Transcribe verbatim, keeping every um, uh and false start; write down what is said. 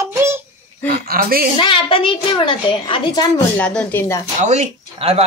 अबे. नाही, आता नीट नाही म्हणत आहे. आधी छान बोलला दोन तीनदा. आवली.